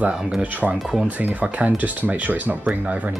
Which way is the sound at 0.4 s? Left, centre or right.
Right.